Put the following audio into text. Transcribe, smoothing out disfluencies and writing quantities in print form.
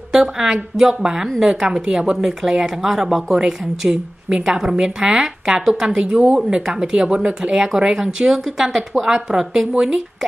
ទើបអាចយកបាននៅកម្មវិធីអាវុធនុយក្លេអ៊ែរទាំងអស់របស់កូរ៉េខាងជើង។ មានការព្រមានថា ការទុកកាន់តែយូរនៅកម្មវិធីអាវុធនុយក្លេអ៊ែរកូរ៉េខាងជើង គឺកាន់តែធ្វើឲ្យប្រទេសមួយនេះក្